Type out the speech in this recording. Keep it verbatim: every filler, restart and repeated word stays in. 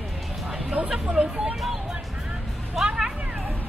Nggak usah follow-follow. Suaranya.